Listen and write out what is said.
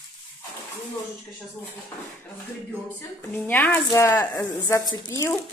Немножечко сейчас мы тут разгребемся. Меня зацепил.